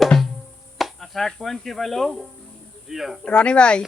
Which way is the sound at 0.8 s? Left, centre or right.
Centre.